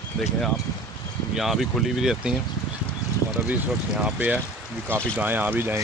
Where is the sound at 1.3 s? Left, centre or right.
Centre.